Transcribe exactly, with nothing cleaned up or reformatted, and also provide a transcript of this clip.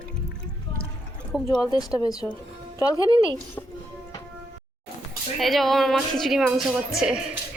খুব জল তেষ্টা পেয়েছো, জল খেয়ে নিলি? এই যে আমার মা খিচুড়ি মাংস করছে।